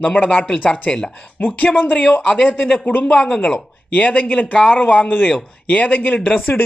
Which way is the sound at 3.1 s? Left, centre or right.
Centre.